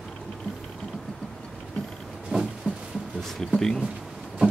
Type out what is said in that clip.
They're sleeping.